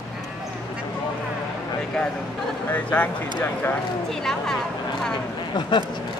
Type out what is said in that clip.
สักครู่ค่ะ ไม่กล้าดูไอ้ช้างฉีดยังช้าง ฉีดแล้วค่ะค่ะ